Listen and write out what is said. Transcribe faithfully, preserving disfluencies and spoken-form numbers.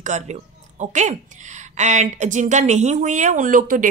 कर रहे हो। ओके, एंड जिनका नहीं हुई है उन लोग तो।